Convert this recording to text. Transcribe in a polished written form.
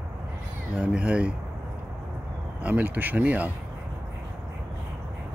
يعني هاي عملته شنيعة.